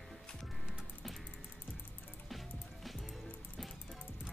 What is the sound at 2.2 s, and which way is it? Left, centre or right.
Music, centre.